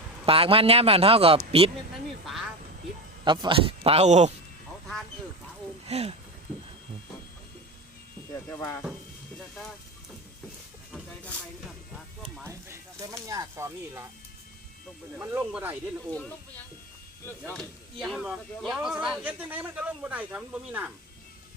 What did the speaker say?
ปากมันยามมันเฮาก็ปิด มันมีฝาปิด เอาฝาโอ่ง เผาถ่าน เออ ฝาโอ่ง แต่ว่า แต่เข้าใจกันไปนะครับว่าความหมายเป็น แต่มันยากตอนนี้ล่ะ มันลงบ่ได้เด้นะโอ่ง เอียง แม่นบ่ เอียงเอาสะพาน เฮ็ดจังได๋มันก็ลงบ่ได้ ถ้ามันบ่มีน้ำ